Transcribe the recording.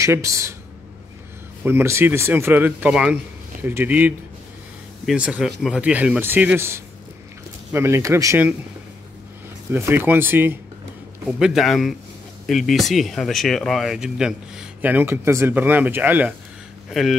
شيبس والمرسيدس infrared طبعا الجديد، بينسخ مفاتيح المرسيدس، بيعمل encryption ال frequency، وبدعم ال PC. هذا شيء رائع جدا، يعني ممكن تنزل برنامج على.